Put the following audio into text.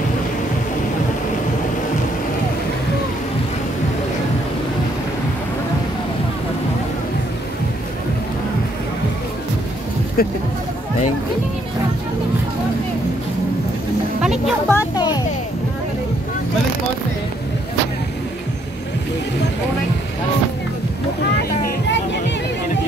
Thank you. Balik yung bote. Balik bote.